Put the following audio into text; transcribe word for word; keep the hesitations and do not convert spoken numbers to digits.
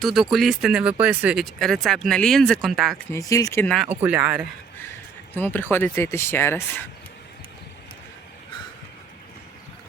Тут окулісти не виписують рецепт на лінзи контактні, тільки на окуляри. Тому приходиться йти ще раз.